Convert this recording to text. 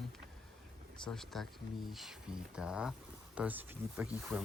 Coś tak mi świta. To jest Filipek i.